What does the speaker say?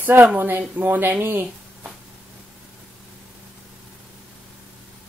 Ça, mon ami.